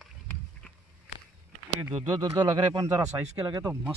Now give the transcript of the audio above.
ये दो दो दो दो लग रहे, पर जरा साइज के लगे तो मस्त।